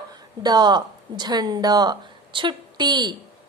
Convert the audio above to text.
డా, झंडा, छुट्टी।